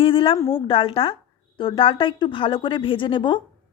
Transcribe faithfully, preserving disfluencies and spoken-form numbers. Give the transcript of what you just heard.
দিয়ে দিলাম মুগ ডালটা। তো ডালটা একটু ভালো করে ভেজে নেব।